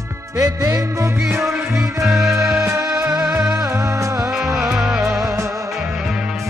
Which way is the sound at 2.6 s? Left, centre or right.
Right.